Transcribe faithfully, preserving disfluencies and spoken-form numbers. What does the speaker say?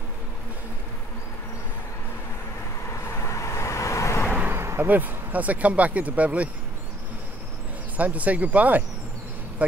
And with, as I come back into Beverley, it's time to say goodbye.